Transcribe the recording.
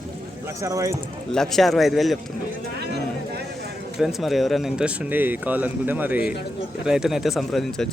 1,65,000. 1,65,000 చెప్తుండ్రు. Friends, మరి ఎవరైనా interest ఉండి కావాలనుకుంటే మరి రైతునైతే సంప్రదించవచ్చు.